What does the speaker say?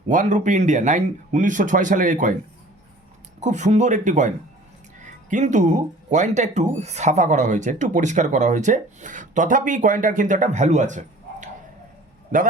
1 rupee India, 1906 সালের এই coin, খুব সুন্দর একটি কয়েন। কিন্তু কয়েনটা একটু সাফা করা হয়েছে, একটু পরিষ্কার করা হয়েছে, তথাপি কয়েনটার কিন্তু একটা ভ্যালু আছে। দাদা।